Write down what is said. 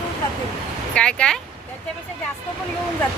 जातील. काय काय? त्याच्यापेक्षा जास्त पण घेऊन जातील.